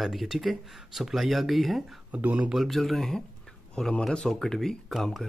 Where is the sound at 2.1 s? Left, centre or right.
Right.